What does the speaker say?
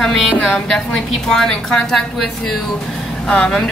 Coming, definitely people I'm in contact with who I'm